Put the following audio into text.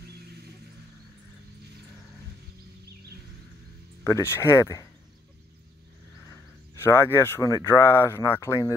But it's heavy. So I guess when it dries and I clean